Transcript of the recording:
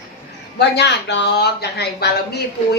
บ่ยากดอกอยากให้บารมีปู่